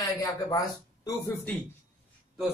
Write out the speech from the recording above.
आएगा आपके पास 250। तो।